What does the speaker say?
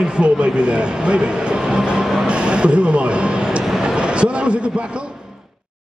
4 maybe there, maybe. But who am I? So that was a good battle.